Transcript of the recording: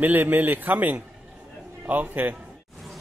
Millie, Millie coming. Okay.